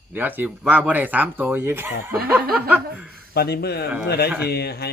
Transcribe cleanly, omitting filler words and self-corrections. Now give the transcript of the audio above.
เดี๋ยวสิว่าบ่ได้สามตัวอีก ครับ ปานนี้เมื่อใดสิให้